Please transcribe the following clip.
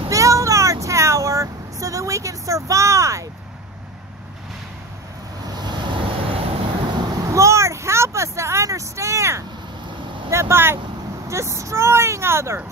Build our tower so that we can survive. Lord, help us to understand that by destroying others,